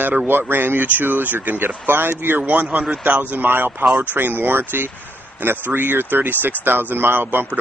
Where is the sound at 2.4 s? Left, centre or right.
Right.